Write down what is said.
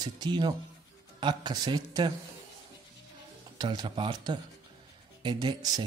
Settino H7, tutt'altra parte, ed E7.